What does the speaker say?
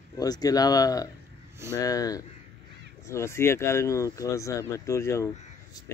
और इसके अलावा मैं वसीयत करूँगा, कौन सा मैं टुर जाऊँ।